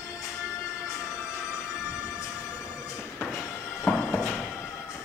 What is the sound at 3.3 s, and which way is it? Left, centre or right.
Music, left.